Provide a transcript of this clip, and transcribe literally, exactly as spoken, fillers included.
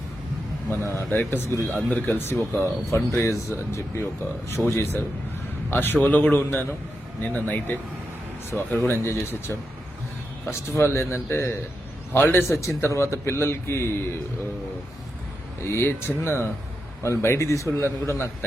మన డైరెక్టర్స్ గురించి అందరు కలిసి ఒక ఫండ్ రేజ్ అని చెప్పి ఒక షో చేశారు. ఆ షోలో కూడా ఉన్నాను నిన్న నైటే. సో అక్కడ కూడా ఎంజాయ్ చేసి వచ్చాం. First of all ఏంటంటే, హాలిడేస్ వచ్చిన తర్వాత పిల్లలకి ఆ, ఏ చిన్న వాళ్ళని బయటికి తీసుకెళ్ళడానికి కూడా నాకు.